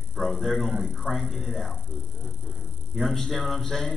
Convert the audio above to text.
Bro. They're going to be cranking it out. You understand what I'm saying?